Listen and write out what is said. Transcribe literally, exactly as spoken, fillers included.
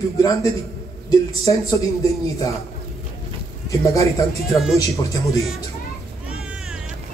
Più grande di, del senso di indegnità che magari tanti tra noi ci portiamo dentro.